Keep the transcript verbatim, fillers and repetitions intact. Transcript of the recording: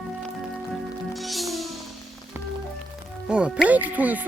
어, 페인트 통 있어.